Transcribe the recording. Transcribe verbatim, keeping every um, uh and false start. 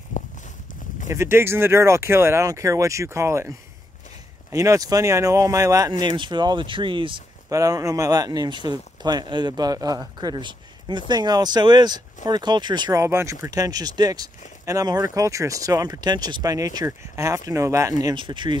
If it digs in the dirt, I'll kill it. I don't care what you call it. You know, it's funny, I know all my Latin names for all the trees, but I don't know my Latin names for the plant, uh, the uh, critters. And the thing also is, horticulturists are all a bunch of pretentious dicks, and I'm a horticulturist, so I'm pretentious by nature. I have to know Latin names for trees.